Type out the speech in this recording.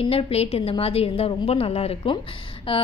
Dinner plate இந்த மாதிரி இருந்தால் ரொம்ப நல்லாயிருக்கும்.